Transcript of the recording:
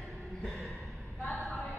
That's how I